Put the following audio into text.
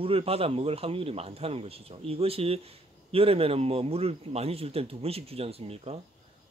물을 받아 먹을 확률이 많다는 것이죠. 이것이 여름에는 뭐 물을 많이 줄 땐 두 번씩 주지 않습니까?